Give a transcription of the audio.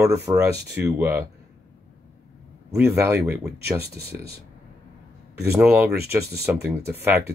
Order for us to reevaluate what justice is. Because no longer is justice something that's a fact.